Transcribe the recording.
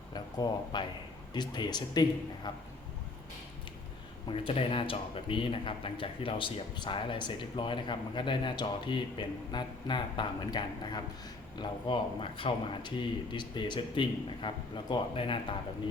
แล้วก็ไป Display Setting นะครับ มันก็จะได้หน้าจอแบบนี้นะครับ หลังจากที่เราเสียบสายอะไรเสร็จเรียบร้อยนะครับ มันก็ได้หน้าจอที่เป็นหน้าตาเหมือนกันนะครับ เราก็มาเข้ามาที่ Display Setting นะครับ แล้วก็ได้หน้าตาแบบนี้